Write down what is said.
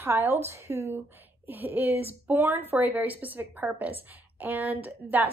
Child who is born for a very specific purpose, and that